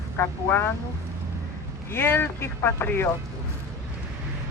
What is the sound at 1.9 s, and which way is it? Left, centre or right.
A man's voice, left.